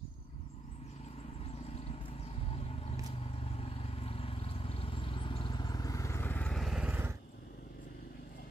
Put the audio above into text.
(no speech)